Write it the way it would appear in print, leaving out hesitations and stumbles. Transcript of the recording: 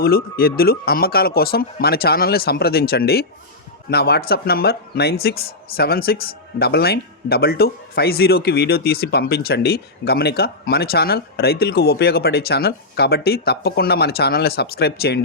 ఆవులు, ఎద్దులు అమ్మకాల కోసం మన ఛానల్ని సంప్రదించండి. నా వాట్సాప్ నంబర్ 9676992250కి వీడియో తీసి పంపించండి. గమనిక, మన ఛానల్ రైతులకు ఉపయోగపడే ఛానల్ కాబట్టి తప్పకుండా మన ఛానల్ని సబ్స్క్రైబ్ చేయండి.